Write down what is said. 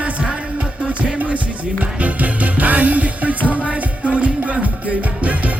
사는 것도 제멋이지만 반딧불 초가집도 님과 함께면.